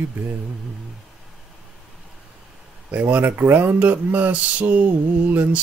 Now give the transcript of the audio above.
Been? They want to ground up my soul and